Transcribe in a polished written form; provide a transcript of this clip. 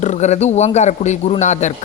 இருக்கிறது ஓங்காரக்குடில் குருநாதர்.